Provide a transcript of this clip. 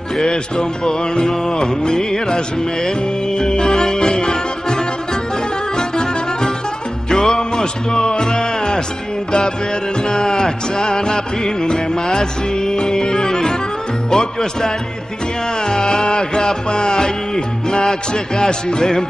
Και στον πόνο μοιρασμένοι. Κι όμως τώρα στην ταβέρνα ξαναπίνουμε μαζί. Όποιος τα αλήθεια αγαπάει να ξεχάσει δεν.